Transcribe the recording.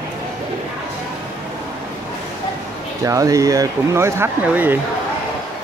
Chợ thì cũng nối thách nha quý vị.